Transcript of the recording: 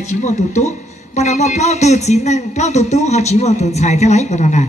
Tsis muaj tus tub, npaj no muaj plaub tug txiv neej plaub tug tub ho tsis muaj tus ntxhais thiab lauj npaj no na.